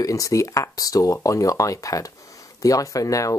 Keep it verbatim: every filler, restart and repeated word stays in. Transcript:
Into the App Store on your iPad. The iPhone now